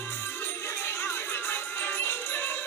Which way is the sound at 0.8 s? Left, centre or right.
Left.